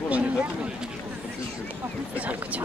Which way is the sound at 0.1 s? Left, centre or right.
Right.